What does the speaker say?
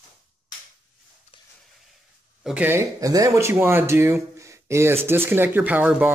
Okay, and then what you want to do is disconnect your power bar.